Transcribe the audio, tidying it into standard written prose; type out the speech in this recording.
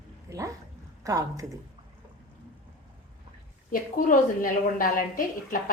ఇలా కాగుతుంది. ఎక్కువ రోజులు నిల్వ ఉండాలంటే ఇట్లా.